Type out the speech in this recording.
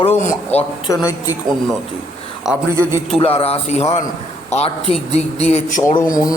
চরম অর্থনৈতিক উন্নতি। আপনি যদি তুলা রাশি হন, আর্থিক দিক দিয়ে চরম।